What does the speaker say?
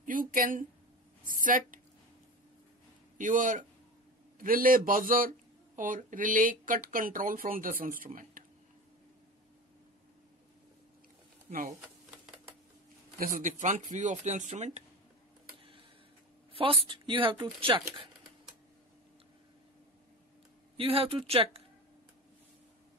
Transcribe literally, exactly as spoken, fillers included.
You can set your relay buzzer or relay cut control from this instrument. Now, this is the front view of the instrument. First, you have to check. You have to check.